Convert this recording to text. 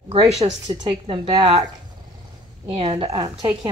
Gracious to take them back and take him.